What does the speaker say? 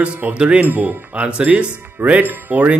Of the rainbow? Answer is red, orange.